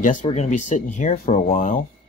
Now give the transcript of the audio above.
Guess we're going to be sitting here for a while.